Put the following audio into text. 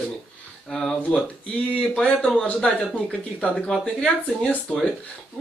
Вот. И поэтому ожидать от них каких-то адекватных реакций не стоит.